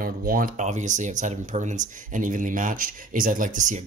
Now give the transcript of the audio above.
I would want, obviously, outside of Impermanence and Evenly Matched, is I'd like to see a